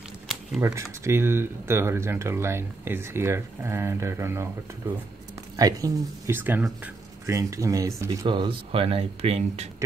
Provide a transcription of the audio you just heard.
But still the horizontal line is here and I don't know what to do. I think it cannot print image because when I print